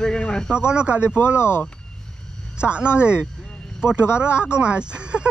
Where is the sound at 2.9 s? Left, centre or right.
Centre.